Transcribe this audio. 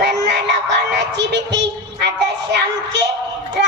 मनाला कोणाची भीती, आदर्श आमचे.